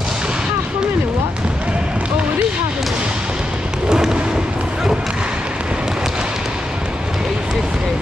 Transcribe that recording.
Half a minute, what? Oh, it is half a minute. 86K.